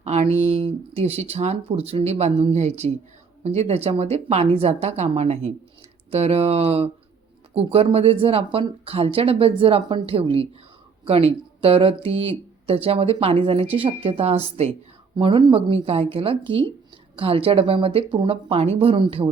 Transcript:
आणि ती अशी छान पुरचुंडी बांधून घ्यायची, म्हणजे त्याच्यामध्ये पाणी जाता कामा नाही. तर कुकरमध्ये जर आपण खालच्या डब्यात जर आपण ठेवली कणिक तर ती त्याच्यामध्ये पाणी जाण्याची शक्यता असते. म्हणून मग मी काय केलं की खालच्या डब्यामध्ये पूर्ण पाणी भरून ठेवलं.